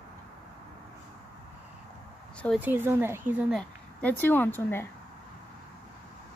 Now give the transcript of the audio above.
So he's on there, he's on there. There are two ants on there.